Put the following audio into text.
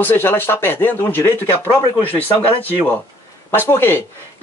Ou seja, ela está perdendo um direito que a própria Constituição garantiu. Ó. Mas por quê?